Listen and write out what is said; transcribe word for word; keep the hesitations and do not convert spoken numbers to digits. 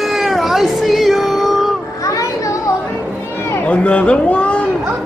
I see you. I know over there. Another one?